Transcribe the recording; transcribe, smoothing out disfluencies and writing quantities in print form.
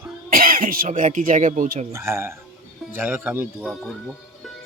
সব একই জায়গায় পৌঁছাবে। হ্যাঁ, যাই হোক, আমি দোয়া করব।